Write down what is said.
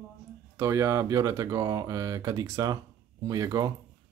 To ja biorę tego Cadixa, umyję go.